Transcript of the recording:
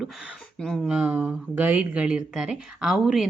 ಗೈಡ್ಗಳಿರ್ತಾರೆ. ಅವರು.